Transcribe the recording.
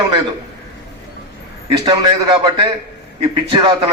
లేదు, ఇష్టం లేదు కాబట్టి ఈ పిచ్చి రాతలు.